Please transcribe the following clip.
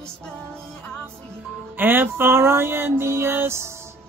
F-R-I-N-D-S.